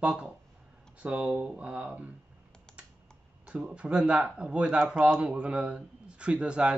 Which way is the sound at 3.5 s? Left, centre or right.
Centre.